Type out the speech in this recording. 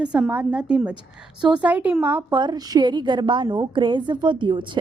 સમાજના તેમજ સોસાયટીમાં પર શેરી ગરબાનો ક્રેઝ વધ્યો છે.